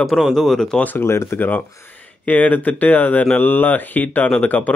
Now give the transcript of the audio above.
அப்புறம் வந்து ஒரு தோசைகளை எடுத்துக்கிறோம். எடுத்துட்டு அதை நல்லா ஹீட் ஆனதுக்கப்புறம்.